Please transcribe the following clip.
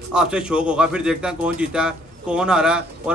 आपसे शौक होगा। फिर देखते हैं कौन जीता है, कौन हारा है। और।